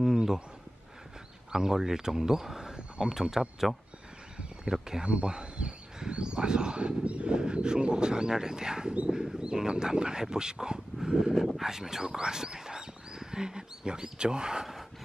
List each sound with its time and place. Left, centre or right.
0.0 s a sound: centre
1.5 s speech: centre
4.8 s speech: centre
11.1 s speech: centre